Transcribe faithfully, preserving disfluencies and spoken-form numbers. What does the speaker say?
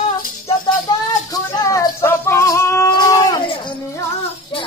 ଯେତେ ଦେଖୁଲେ ସପନ ଦୁନିଆ।